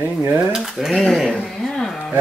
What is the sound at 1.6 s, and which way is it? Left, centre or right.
Speech, centre.